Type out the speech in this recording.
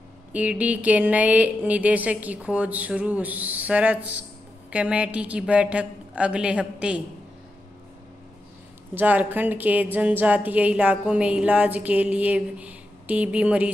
ED के नए निदेशक की खोज शुरू, सर्च कमेटी की बैठक अगले हफ्ते। झारखंड के जनजातीय इलाकों में इलाज के लिए टीबी मरीजों।